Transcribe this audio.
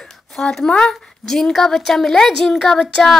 फातिमा, जिन का बच्चा मिला है, जिन का बच्चा।